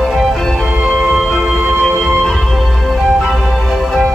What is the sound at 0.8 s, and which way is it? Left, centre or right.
Music, centre.